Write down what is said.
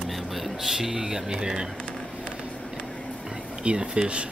Man, but she got me here eating fish.